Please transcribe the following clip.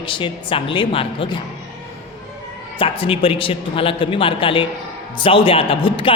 परीक्षेत चांगले मार्क घ्या. चाचणी परीक्षेत तुम्हाला कमी मार्क आले, जाऊ द्या, आता भूतकाळ.